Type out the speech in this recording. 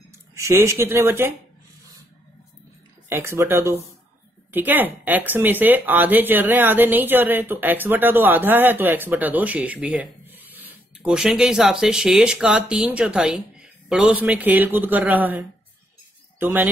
शेष कितने बचे? x/2। ठीक है, x में से आधे चल रहे हैं आधे नहीं चल रहे, तो x/2 आधा है तो x/2 शेष भी है। क्वेश्चन के हिसाब से शेष का 3/4 पड़ोस में खेल कूद कर रहा है, तो मैंने